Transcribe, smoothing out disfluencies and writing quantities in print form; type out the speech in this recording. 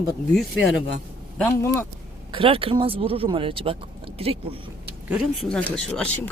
Bak büyük bir araba. Ben bunu kırar kırmaz vururum aracı. Bak direkt vururum. Görüyor musunuz arkadaşlar? Açayım.